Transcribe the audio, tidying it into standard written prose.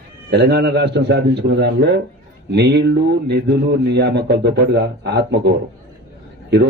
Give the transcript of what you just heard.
తెలంగాణ రాష్ట్రం సాధించుకున్న దానిలో నీళ్లు, నిధులు, నియామకాలతో పాటుగా ఆత్మగౌరవం. ఈరోజు.